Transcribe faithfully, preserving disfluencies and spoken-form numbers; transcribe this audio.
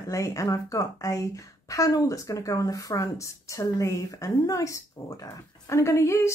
And I've got a panel that's going to go on the front to leave a nice border. And I'm going to use